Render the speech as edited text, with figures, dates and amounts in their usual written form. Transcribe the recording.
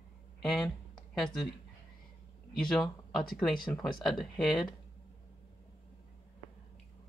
And has the usual articulation points at the head.